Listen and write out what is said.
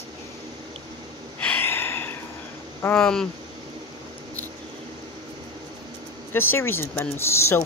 This series has been so